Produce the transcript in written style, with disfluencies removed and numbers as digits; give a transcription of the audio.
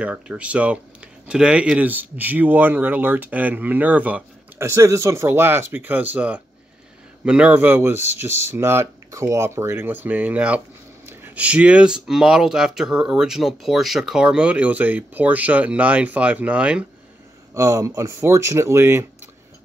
Character. So today it is G1 Red Alert and Minerva. I saved this one for last because Minerva was just not cooperating with me. Now, she is modeled after her original Porsche car mode. It was a Porsche 959. Unfortunately,